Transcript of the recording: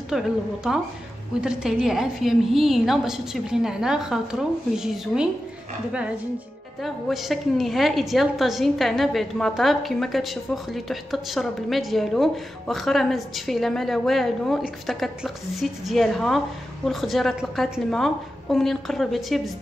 على البوطه ودرت عليه عافية مهيله باش تطيب لينا على خاطرو ويجي زوين. دابا غادي ندير هذا هو الشكل النهائي ديال الطاجين تاعنا بعد ما طاب. كما كتشوفوا خليته حتى تشرب الماء ديالو، واخا راه ما زدتش فيه لا ما لا والو. الكفتة كتطلق الزيت ديالها والخضيره طلقات الماء، ومنين قربتي.